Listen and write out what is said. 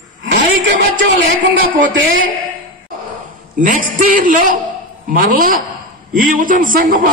ఐకమత్యం లేకుండా పోతే నెక్స్ట్ ఇయర్ లో మరలా ఈ యువజన సంఘం.